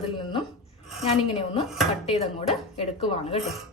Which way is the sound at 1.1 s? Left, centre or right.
Centre.